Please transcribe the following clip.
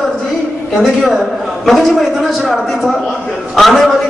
जी। कहते की होया? मैं कहा जी मैं इतना शरारती था, आने वाली।